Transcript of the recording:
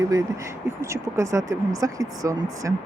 Види. І хочу показати вам захід сонця.